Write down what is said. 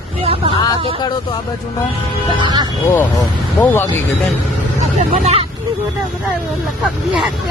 આ દેખાડો તો આ બાજુનો. ઓહો, બહુ વાગી ગઈ બેન. મને આટલું.